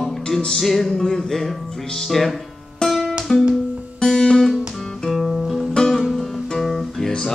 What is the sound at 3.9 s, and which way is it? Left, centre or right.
Guitar, centre.